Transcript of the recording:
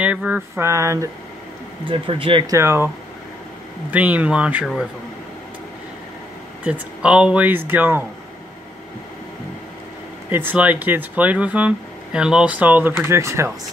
Never find the projectile beam launcher with them. It's always gone. It's like kids played with them and lost all the projectiles.